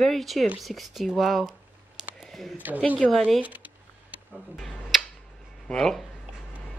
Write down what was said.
Very cheap, 60. Wow. Thank you, honey. Well.